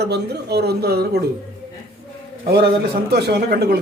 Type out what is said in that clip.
ಬಂದರು ಅವರು ಒಂದು ಅದನ್ನು ಕೊಡುವುದು, ಅವರು ಅದರಲ್ಲಿ ಸಂತೋಷವನ್ನು ಕಂಡುಕೊಳ್ಳುತ್ತಾರೆ.